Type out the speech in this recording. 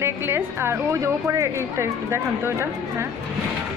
Necklace. আর ওই যে ওপরে এটা একটু দেখান তো এটা। হ্যাঁ।